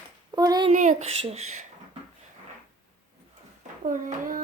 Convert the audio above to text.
Oraya ne yakışır? Oraya.